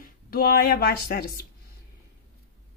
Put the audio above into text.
Duaya başlarız.